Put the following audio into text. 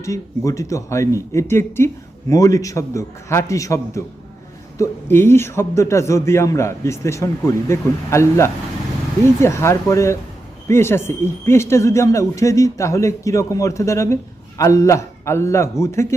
গঠিত হয়নি, এটি একটি মৌলিক শব্দ, খাঁটি শব্দ। তো এই শব্দটা যদি আমরা বিশ্লেষণ করি, দেখুন আল্লাহ, এই যে হার পরে পেশ আছে, এই পেশটা যদি আমরা উঠিয়ে দিই তাহলে কীরকম অর্থ দাঁড়াবে? আল্লাহ, আল্লাহু থেকে।